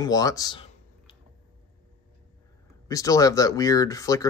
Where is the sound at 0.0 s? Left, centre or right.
Centre.